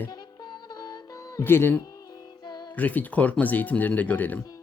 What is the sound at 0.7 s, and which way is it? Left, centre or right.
Music, left.